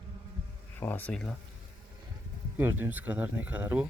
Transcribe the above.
Fazlayla. Gördüğünüz kadar ne kadar bu.